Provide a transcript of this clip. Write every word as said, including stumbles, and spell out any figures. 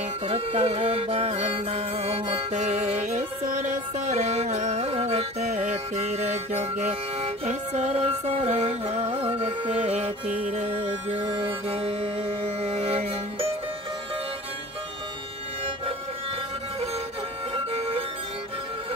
करतल बनाम पे ईश्वर सरहाव के तीर जोगे, ईश्वर सरहाव के तीर जोगे।